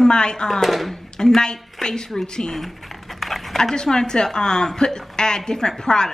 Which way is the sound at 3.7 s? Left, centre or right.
Left.